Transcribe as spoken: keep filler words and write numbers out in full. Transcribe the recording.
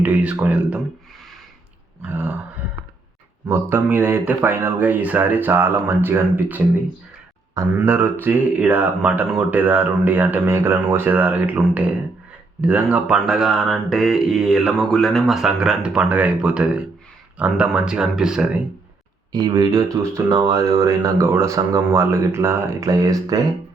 ఇంటికి తీసుకొని వెళ్తాం. మొత్తం మీద అయితే ఫైనల్గా ఈసారి చాలా మంచిగా అనిపించింది. అందరు వచ్చి ఈడ మటన్ కొట్టేదారు ఉండి, అంటే మేకలను కోసేదారు ఇట్లా ఉంటే నిజంగా పండగ అని అంటే ఈ ఎల్లమ్మ గుళ్ళోనే మా సంక్రాంతి పండగ అయిపోతుంది. అంత మంచిగా అనిపిస్తుంది. ఈ వీడియో చూస్తున్న వారు ఎవరైనా గౌడ సంఘం వాళ్ళు ఇట్లా ఇట్లా చేస్తే.